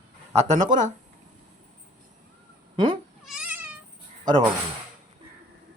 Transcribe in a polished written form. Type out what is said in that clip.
आता नको ना. हं? अरे बापरे.